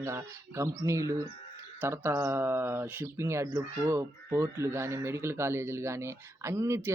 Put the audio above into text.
కంపెనీలు, తర్వాత షిప్పింగ్ యార్డులు, పోర్ట్లు కానీ, మెడికల్ కాలేజీలు కానీ అన్నీ.